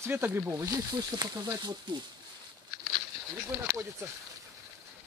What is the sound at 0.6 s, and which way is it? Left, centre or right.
Speech, right.